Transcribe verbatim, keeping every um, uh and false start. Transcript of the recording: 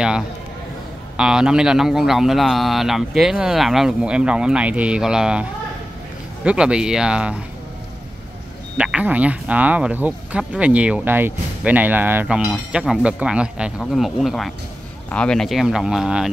À, à, năm nay là năm con rồng nên là làm chế làm ra được một em rồng em này thì gọi là rất là bị à, đã các bạn nha. Đó, và được hút khách rất là nhiều. Đây bên này là rồng, chắc rồng đực các bạn ơi. Đây có cái mũ nữa các bạn. Đó, bên này chắc em rồng.